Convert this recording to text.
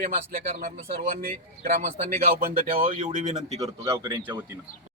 प्रेम असल्या कारणानं सर्वांनी ग्रामस्थांनी गाव बंद ठेवावं एवढी विनंती करतो गावकऱ्यांच्या वतीनं.